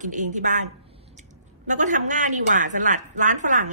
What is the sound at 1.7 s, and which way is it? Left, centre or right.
Speech, right.